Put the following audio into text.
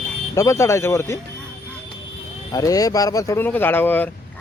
Double चढायचं वरती. अरे, बार बार चढू नको झाडावर.